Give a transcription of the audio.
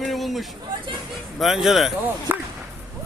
Bulmuş. Bence de. Tamam. Çık.